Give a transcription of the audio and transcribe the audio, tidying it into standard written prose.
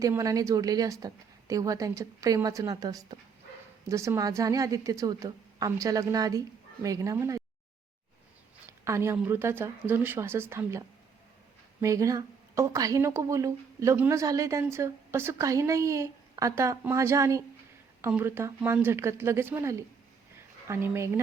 ते मनाने जोडलेले असतात तेव्हा त्यांच्यात प्रेमाचं नातं असतं, जसं माझं आणि आदित्यचं होतं आमच्या लग्नाआधी, मेघना म्हणाली. आणि अमृताचा जणू श्वासच थांबला. मेघना, अहो काही नको बोलू, लग्न झालंय त्यांचं, असं काही नाही आहे आता माझ्या आणि. अमृता मान झटकत लगेच म्हणाली. आणि मेघना.